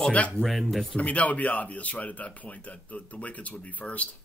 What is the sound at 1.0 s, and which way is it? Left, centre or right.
A man's voice, left.